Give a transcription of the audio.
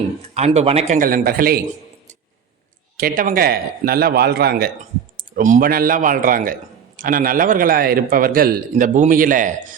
அன்பு வணக்கங்கள் நண்பர்களே. கெட்டவங்க நல்லா வாழ்கிறாங்க, ரொம்ப நல்லா வாழ்கிறாங்க. ஆனால் நல்லவர்களாக இருப்பவர்கள் இந்த பூமியில்